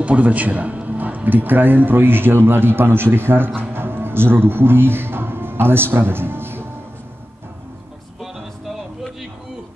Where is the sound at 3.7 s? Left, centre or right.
Right.